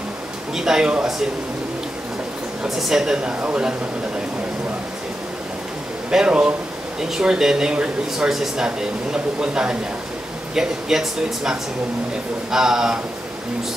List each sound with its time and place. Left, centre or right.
0.6 s speech: centre
2.6 s speech: centre
6.0 s speech: centre